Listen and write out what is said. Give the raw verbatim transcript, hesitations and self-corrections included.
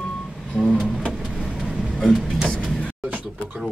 Ага. Альпийский. Что покров.